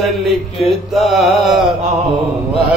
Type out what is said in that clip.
लिखता हूँ।